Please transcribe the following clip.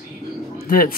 That